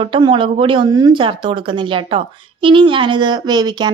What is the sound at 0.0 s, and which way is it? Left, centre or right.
Speech, centre.